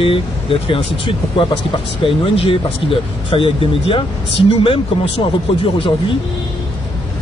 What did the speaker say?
D'être et ainsi de suite. Pourquoi? Parce qu'ils participaient à une ONG, parce qu'ils travaillaient avec des médias. Si nous-mêmes commençons à reproduire aujourd'hui